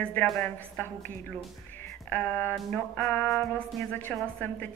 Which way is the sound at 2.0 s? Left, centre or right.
Left.